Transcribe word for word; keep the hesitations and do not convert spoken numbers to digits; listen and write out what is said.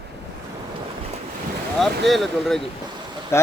வார்த்தையே இல்லை சொல்கிறதுக்கு.